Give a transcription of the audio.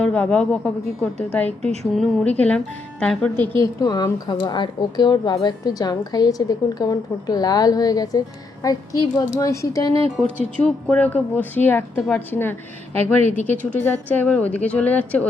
ওর বাবাও বকাবকি করতো, তাই একটু শুকনো মুড়ি খেলাম। তারপর দেখি একটু আম খাবো। আর ওকে ওর বাবা একটু জাম খাইয়েছে, দেখুন কেমন ঠোঁট লাল হয়ে গেছে। আর কি বদমাইশিটাই না করছে, চুপ করে ওকে বসিয়ে রাখতে পারছি না। একবার এদিকে ছুটে যাচ্ছে, একবার ওদিকে চলে যাচ্ছে।